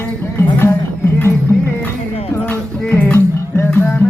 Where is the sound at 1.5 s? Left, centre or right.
Left.